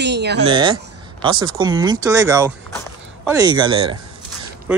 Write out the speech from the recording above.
Sim, aham. Né? Nossa, ficou muito legal. Olha aí, galera.